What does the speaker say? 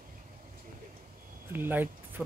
Light.